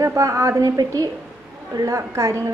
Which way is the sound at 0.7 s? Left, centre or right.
Right.